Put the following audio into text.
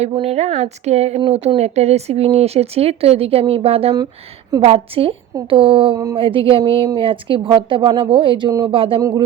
বোনেরা, আজকে নতুন একটা রেসিপি নিয়ে এসেছি। তো এদিকে আমি বাদাম বাটছি। তো এদিকে আমি আজকে ভর্তা বানাবো, এই জন্য বাদামগুলো।